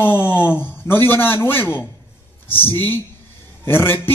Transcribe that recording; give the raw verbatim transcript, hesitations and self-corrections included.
No digo nada nuevo, ¿sí? Eh, repito.